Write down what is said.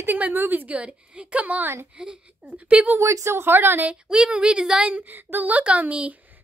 I think my movie's good. Come on. People work so hard on it. We even redesigned the look on me.